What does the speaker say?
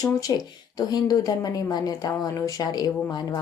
શું છે? તો હિન્દુ ધર્મની માન્યતાઓ અનુસાર એવું માનવા.